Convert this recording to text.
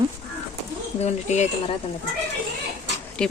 ఇదిగోండి, టీ అయితే మరుగుతుంది. టీ.